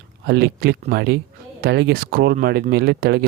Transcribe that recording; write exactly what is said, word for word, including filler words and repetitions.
ಅಲ್ಲಿ ಕ್ಲಿಕ್ ಮಾಡಿ. ತೆಳಗೆ ಸ್ಕ್ರೋಲ್ ಮಾಡಿದ ಮೇಲೆ ತೆಳಗೆ.